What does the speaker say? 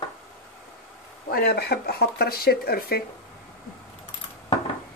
وأنا بحب أحط رشة قرفة.